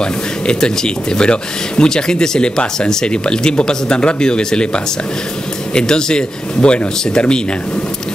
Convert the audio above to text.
Bueno, esto es chiste, pero mucha gente se le pasa, en serio. El tiempo pasa tan rápido que se le pasa. Entonces, bueno, se termina.